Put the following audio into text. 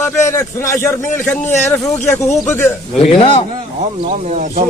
بينك 12 ميل كني يعرف وجهك وهو بقى. نعم نعم.